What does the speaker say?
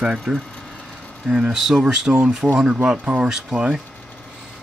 Factor, and a Silverstone 400 watt power supply.